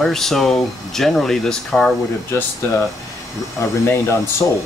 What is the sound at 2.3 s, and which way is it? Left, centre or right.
Speech, left.